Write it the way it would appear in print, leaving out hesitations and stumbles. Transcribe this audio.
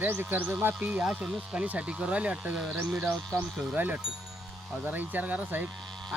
त्याचे कर्ज माफी अशा नुकसानीसाठी करू राहिले वाटतं, रम्मी.com खेळू राहिले वाटतं. अहो, जरा विचार करा साहेब.